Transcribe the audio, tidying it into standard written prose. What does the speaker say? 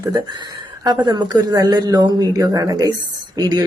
അപ്പൊ നമുക്കൊരു നല്ലൊരു ലോങ് വീഡിയോ കാണാം ഗൈസ്. വീഡിയോ.